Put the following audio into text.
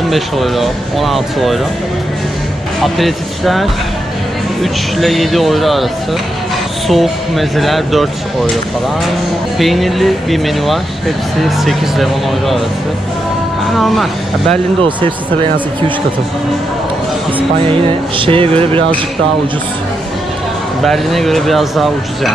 15 euro, 16 euro. Aperatifler 3 ile 7 euro arası. Soğuk mezeler 4 euro falan. Peynirli bir menü var. Hepsi 8 ile 10 euro arası. Yani normal. Berlin'de olsa hepsi tabii en az 2-3 katı. İspanya yine şeye göre birazcık daha ucuz. Berlin'e göre biraz daha ucuz yani.